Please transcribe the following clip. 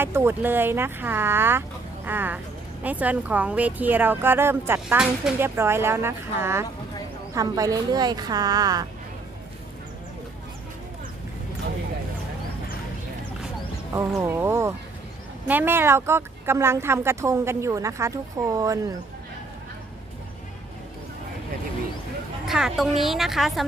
ตูดเลยนะคะ ในส่วนของเวทีเราก็เริ่มจัดตั้งขึ้นเรียบร้อยแล้วนะคะ ทำไปเรื่อยๆค่ะ โอ้โห แม่ๆเราก็กำลังทำกระทงกันอยู่นะคะทุกคน ค่ะตรงนี้นะคะสำ